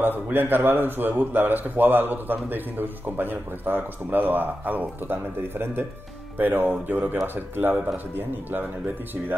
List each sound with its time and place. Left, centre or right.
0.0 s a man's voice: right